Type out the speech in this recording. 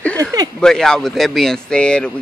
But y'all, with that being said, we